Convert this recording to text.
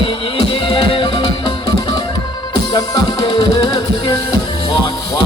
ยิ้ม จำต้องเกินกินหมอดคว